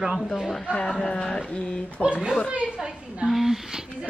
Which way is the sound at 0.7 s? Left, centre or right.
Left.